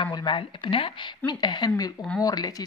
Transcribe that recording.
مع الأبناء من أهم الأمور التي.